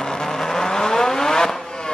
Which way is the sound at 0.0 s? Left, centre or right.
Centre.